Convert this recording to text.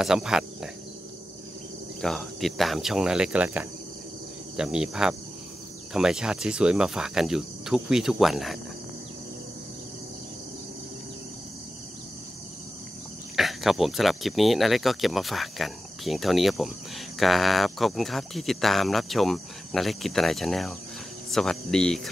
สัมผัสนะ ก็ติดตามช่องนาเล็กก็แล้วกัน จะมีภาพ ธรรมชาติสวยๆมาฝากกันอยู่ทุกวี่ทุกวันนะฮะ ครับผมสำหรับคลิปนี้นาเล็กก็เก็บมาฝากกันเพียงเท่านี้ครับผมครับขอบคุณครับที่ติดตามรับชมนาเล็กกิตนาย Channel สวัสดี